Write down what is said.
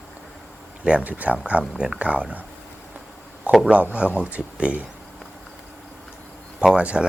แรม 13 ค่ำเดือน 9 เนาะ ครบรอบ 160 ปี เพราะว่าศาลา